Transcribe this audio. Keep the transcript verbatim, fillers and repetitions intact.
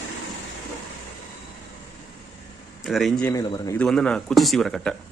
வேறு எங்கேயுமே இல்லை பாருங்கள். இது வந்து நான் குச்சி சீவுற கட்டை.